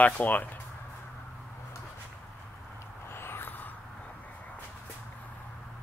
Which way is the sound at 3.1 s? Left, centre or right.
Left.